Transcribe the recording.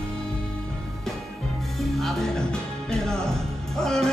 I've been.